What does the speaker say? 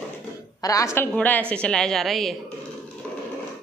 और आजकल घोड़ा ऐसे चलाया जा रहा है ये।